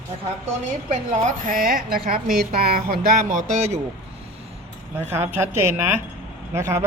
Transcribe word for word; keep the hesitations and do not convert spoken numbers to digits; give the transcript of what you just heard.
นะครับ ตัวนี้เป็นล้อแท้นะครับ มีตา Honda Motor อยู่ นะครับ ชัดเจนนะ นะครับ